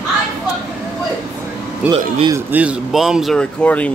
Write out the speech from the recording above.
Look, these bums are recording.